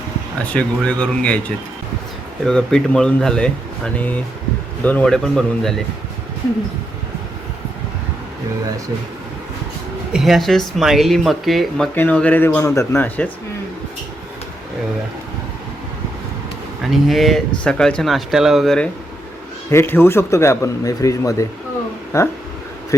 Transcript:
असे गोळे करून घ्यायचेत. हे बघा, पीठ मळून झालंय आणि दोन वडे पण बनवून झाले. हे बघा असे, हे असे स्माइली मकेन वगैरे ते बनवतात ना असेच. हे बघा, आणि हे सकाळच्या नाश्त्याला वगैरे हे ठेवू शकतो का आपण, म्हणजे फ्रीजमध्ये? हो. हां.